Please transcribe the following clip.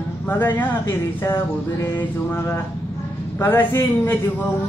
Maga ɲa xiri saxu bire sumaxa. Paga simme ti fo